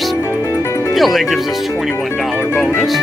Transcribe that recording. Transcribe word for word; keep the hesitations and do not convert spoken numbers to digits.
You know, that gives us twenty-one dollar bonus.